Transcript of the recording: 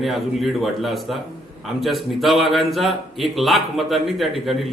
अजून लीड वाढला असता. आमच्या स्मिता वाघांचा 1 लाख मतांनी त्या ठिकाणी.